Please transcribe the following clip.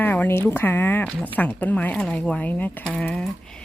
วันนี้ลูกค้ามาสั่งต้นไม้อะไรไว้นะคะ